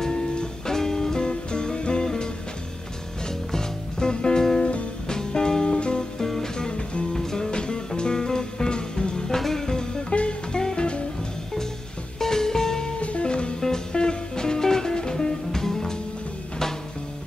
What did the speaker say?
(no speech)